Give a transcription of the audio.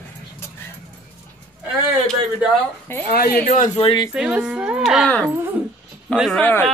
Hey, baby doll. Hey. How you doing, sweetie? Say what's up. All right.